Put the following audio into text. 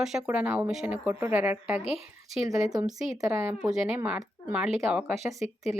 ವರ್ಷ ಕೂಡ ನಾವು ಮಿಷನಿಗೆ ಕೊಟ್ಟು ಡೈರೆಕ್ಟಾಗಿ ಚೀಲದಲ್ಲಿ ತುಂಬಿಸಿ ಈ ಥರ ಪೂಜೆನೇ ಮಾಡಲಿಕ್ಕೆ ಅವಕಾಶ ಸಿಗ್ತಿರ್ಲಿಲ್ಲ.